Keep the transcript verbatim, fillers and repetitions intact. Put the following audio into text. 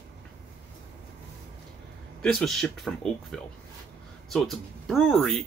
This was shipped from Oakville. So it's a brewery.